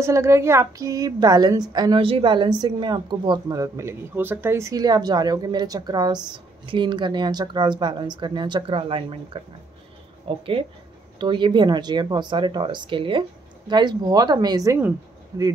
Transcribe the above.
ऐसा लग रहा है कि आपकी balance, energy balancing में आपको बहुत मदद मिलेगी। हो सकता है इसीलिए आप जा रहे हो कि मेरे चक्रास क्लीन करने हैं, चक्रास बैलेंस करने हैं, चक्रा अलाइनमेंट करना है। ओके, तो ये भी एनर्जी है बहुत सारे टॉरस के लिए। गाइस बहुत अमेजिंग।